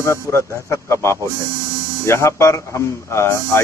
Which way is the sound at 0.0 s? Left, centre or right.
Left.